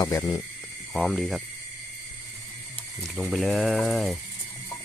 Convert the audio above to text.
แบบนี้หอมดีครับ ลงไปเลย